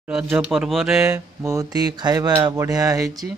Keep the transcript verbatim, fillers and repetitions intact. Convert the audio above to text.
ରଜ ପର୍ବରେ ବହୁତ ହି ଖାଇବା ବଢ଼ିଆ ହେଇଛି।